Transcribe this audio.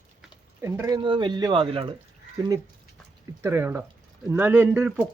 Enter ചെയ്യുന്നത് വലിയ വാതിലാണ്. പിന്നെ ഇത്രയുണ്ടോ, എന്നാലും എന്റെ ഒരു.